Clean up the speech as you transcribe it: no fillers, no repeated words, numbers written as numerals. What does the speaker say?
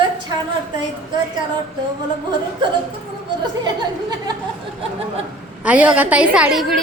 छान वाटतं, इतकं छान वाटतं मला, भरून खरोखर मला भरून यायला लागलं. आणि बघा ताई साडी बिडी.